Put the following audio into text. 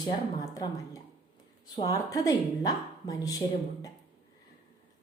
മാത്രമല്ല, സ്വാർത്ഥതയുള്ള മനുഷ്യരുമുണ്ട്.